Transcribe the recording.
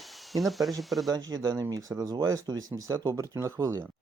І на першій передачі даний міксер розвиває 180 обертів на хвилину.